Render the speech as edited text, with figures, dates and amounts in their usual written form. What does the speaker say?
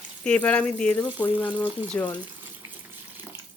তো এবার আমি দিয়ে দেবো পরিমাণ মতো জল।